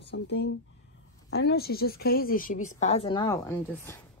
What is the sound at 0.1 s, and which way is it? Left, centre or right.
A woman's voice, left.